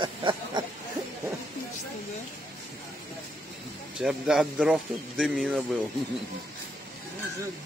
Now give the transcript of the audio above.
Сейчас бы от дров тут дымина был.